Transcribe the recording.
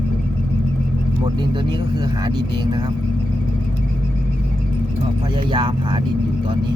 หมดดินตัวนี้ก็คือหาดินเองนะครับ ก็พยายามหาดินอยู่ตอนนี้